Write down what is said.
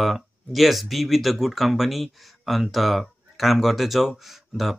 Yes, be with the good company, अन्त काम गर्दै जाऊ। अन्त।